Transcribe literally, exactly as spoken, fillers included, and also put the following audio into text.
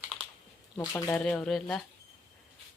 ಮುಕ್ಕೊಂಡಾರ್ರಿ ಅವರು ಎಲ್ಲ.